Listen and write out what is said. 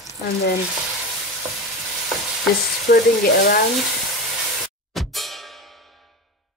And then just spreading it around.